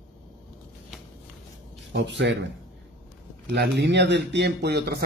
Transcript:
Observen, las líneas del tiempo y otras.